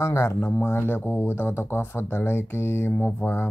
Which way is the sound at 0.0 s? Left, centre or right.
Left.